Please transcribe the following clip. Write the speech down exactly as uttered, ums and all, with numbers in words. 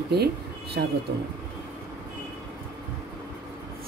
স্বাগতম।